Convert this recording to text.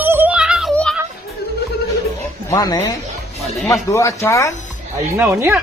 Mane? Emas dua acan. Aing naon nya?